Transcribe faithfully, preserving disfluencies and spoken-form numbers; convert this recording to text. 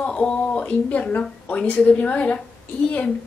O invierno o inicio de primavera y